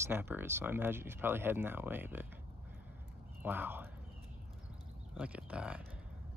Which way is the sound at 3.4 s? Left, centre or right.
Centre.